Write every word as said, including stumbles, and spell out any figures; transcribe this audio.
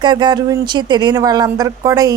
గారి గురించి తెలియని వాళ్ళందరికీ కూడా.